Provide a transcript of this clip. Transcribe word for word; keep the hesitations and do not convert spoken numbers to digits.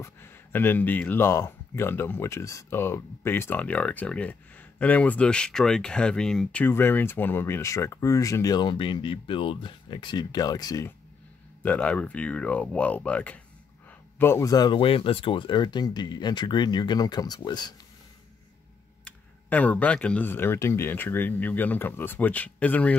And then the Law Gundam, which is uh, based on the R X seventy-eight. And then with the Strike having two variants, one of them being the Strike Rouge and the other one being the Build Exceed Galaxy that I reviewed a while back. But with that out of the way, let's go with everything the entry grade New Gundam comes with. And we're back, and this is everything the entry grade New Gundam comes with, which isn't really